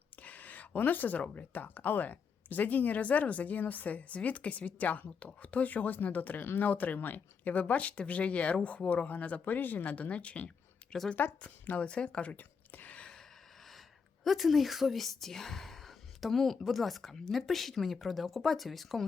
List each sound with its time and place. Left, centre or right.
0.2 s a sound: left
0.8 s a woman's voice: left
6.4 s speech: left
6.7 s speech: left
13.0 s gasp: centre
14.3 s speech: centre